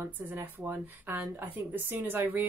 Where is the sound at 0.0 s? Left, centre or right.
Right.